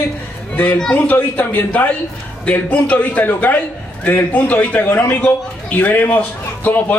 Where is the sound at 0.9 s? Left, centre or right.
Left.